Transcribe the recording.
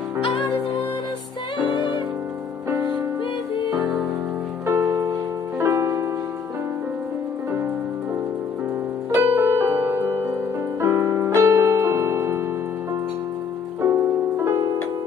I just wanna stay with you.